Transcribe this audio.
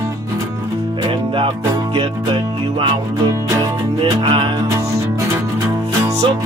And I forget that you won't look me in the eyes. So.